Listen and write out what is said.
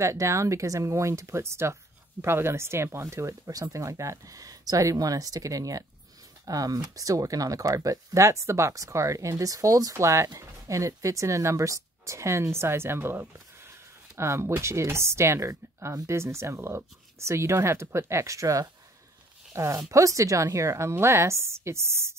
That down because I'm going to put stuff, I'm probably going to stamp onto it or something like that. So I didn't want to stick it in yet. Still working on the card, but that's the box card. And this folds flat and it fits in a number 10 size envelope, which is standard business envelope. So you don't have to put extra postage on here unless it's